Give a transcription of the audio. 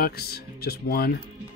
Just one.